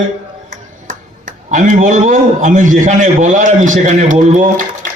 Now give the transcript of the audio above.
আমি বলবো, আমি যেখানে বলার আমি সেখানে বলবো।